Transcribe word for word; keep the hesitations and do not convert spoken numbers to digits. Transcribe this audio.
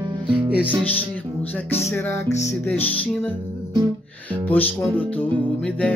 Existirmos, a que será que se destina? Pois quando tu me deste.